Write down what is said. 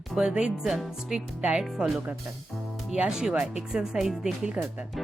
बरेच जण strict diet follow करतात. याशिवाय एक्सरसाइज देखील करतात.